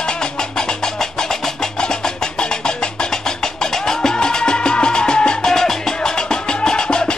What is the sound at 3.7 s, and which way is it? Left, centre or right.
Music, centre.